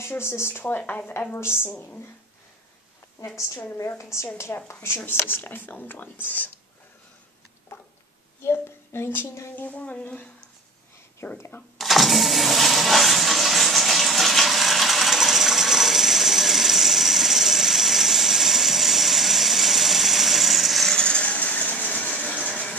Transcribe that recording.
Pressure assist toilet I've ever seen. Next to an American Student Cadet pressure assist I filmed once. Yep, 1991. Here we go.